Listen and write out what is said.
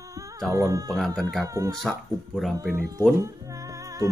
Calon pengantin kakung sak uburampenipun.